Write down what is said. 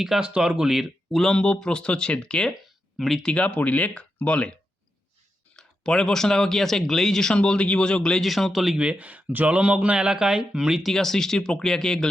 মৃত্তিকা স্তরগুলির উলম্ব প্রস্থচ্ছেদকে মৃত্তিকা পরিলেখ বলে। পরের প্রশ্ন দেখো কি আছে, গ্লেইজেশন বলতে কি বোঝো? গ্লেইজেশন উত্তর লিখবে, জলমগ্ন এলাকায় মৃত্তিকা সৃষ্টির প্রক্রিয়াকে।